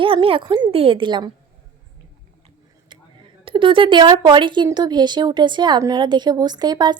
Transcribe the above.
আমি এখন দিয়ে দিলাম। তো দুধে দেওয়ার পরই কিন্তু ভেসে উঠেছে, আপনারা দেখে বুঝতেই পারছেন।